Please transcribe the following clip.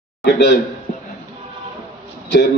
Chairman.